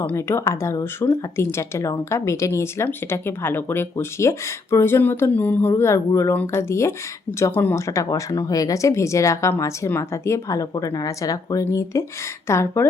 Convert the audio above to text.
Tomato, আদা, রসুন আর 3-4টে লঙ্কা বেটে নিয়েছিলাম, সেটাকে ভালো করে কষিয়ে প্রয়োজন মতো নুন, হলুদ আর গুঁড়ো লঙ্কা দিয়ে যখন মশলাটা কষানো হয়ে গেছে, ভেজে রাখা মাছের মাথা দিয়ে ভালো করে নাড়াচাড়া করে নিতে তারপরে।